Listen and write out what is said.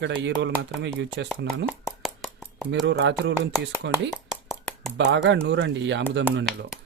ఇక్కడ ఈ రోలు మాత్రమే యూజ్ చేస్తున్నాను. మీరు రాతి రోలుని తీసుకోండి, బాగా నూరండి ఈ ఆముదం నూనెలో.